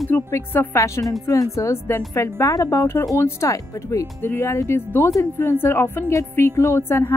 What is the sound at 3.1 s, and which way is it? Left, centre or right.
Speech, left.